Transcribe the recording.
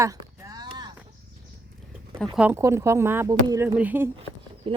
จ้า ทั้งของคนของหมาบ่มีเลยมื้อนี้พี่